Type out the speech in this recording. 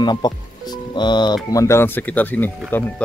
Nampak pemandangan sekitar sini, hutan-hutan.